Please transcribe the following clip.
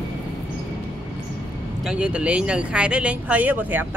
ចឹងយើងទៅលេងនៅខេត្តឯងលេងភ័យបើស្រាប់។